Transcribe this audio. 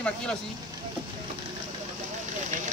5 kilo sih.